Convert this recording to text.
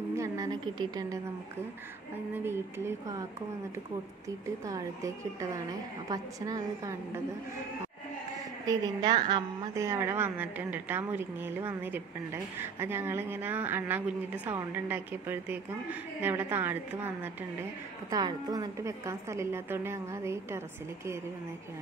കുഞ്ഞണ്ണാനെ കിട്ടിയിട്ടുണ്ട് നമുക്ക്. അതിന്ന് വീട്ടിൽ കാക്ക വന്നിട്ട് കൊത്തിയിട്ട് താഴത്തേക്ക് ഇട്ടതാണ്. അപ്പം അച്ഛനത് കണ്ടത്. ഇതിന്റെ അമ്മ ദേ അവിടെ വന്നിട്ടുണ്ട് കേട്ടോ. ആ മുരിങ്ങയിൽ വന്നിരിപ്പുണ്ട്. അത് ഞങ്ങളിങ്ങനെ അണ്ണാൻ കുഞ്ഞിന്റെ സൗണ്ട് ഉണ്ടാക്കിയപ്പോഴത്തേക്കും അവിടെ താഴത്ത് വന്നിട്ടുണ്ട്. അപ്പോൾ താഴത്ത് വന്നിട്ട് വെക്കാൻ സ്ഥലമില്ലാത്തതുകൊണ്ട് ഞങ്ങൾ അതേ ടെറസിൽ കയറി വന്നേക്കാണ്.